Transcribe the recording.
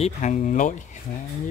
Nhíp hàng nội. Đấy, nhíp.